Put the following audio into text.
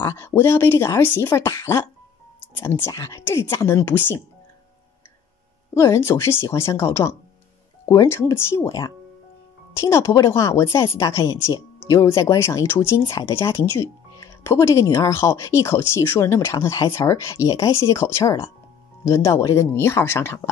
我都要被这个儿媳妇打了。咱们家真是家门不幸。恶人总是喜欢相告状，古人诚不欺我呀。听到婆婆的话，我再次大开眼界，犹如在观赏一出精彩的家庭剧。婆婆这个女二号一口气说了那么长的台词儿，也该歇歇口气儿了。轮到我这个女一号上场了。